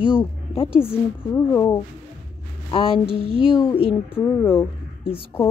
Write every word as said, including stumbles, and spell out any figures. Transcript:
You, that is in plural, and you in plural is called.